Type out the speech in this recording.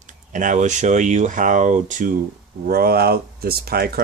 And I will show you how to roll out this pie crust.